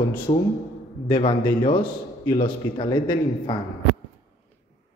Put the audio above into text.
Consum de Vandellòs i l'Hospitalet de l'Infant.